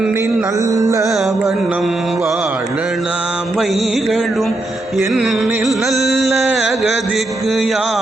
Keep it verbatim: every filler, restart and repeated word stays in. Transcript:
நல்ல வண்ணம் வாழலாம் வைகளும் எண்ணில் நல்ல கதிக்கு யா.